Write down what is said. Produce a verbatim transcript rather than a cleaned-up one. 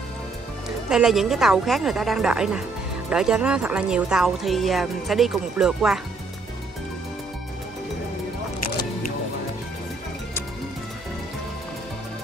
Đây là những cái tàu khác người ta đang đợi nè. Đợi cho nó thật là nhiều tàu thì sẽ đi cùng một lượt qua.